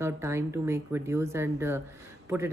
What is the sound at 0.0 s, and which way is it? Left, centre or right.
Speech, centre.